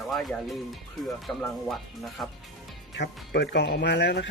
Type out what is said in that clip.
ว่าอย่าลืมเผื่อกำลังวัตต์นะครับ ครับ เปิดกล่องออกมาแล้วนะ